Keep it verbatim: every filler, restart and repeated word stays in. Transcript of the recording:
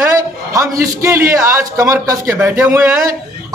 है। हम इसके लिए आज कमर कस के बैठे हुए हैं।